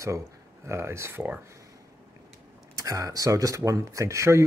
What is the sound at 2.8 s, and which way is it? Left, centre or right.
Speech, right.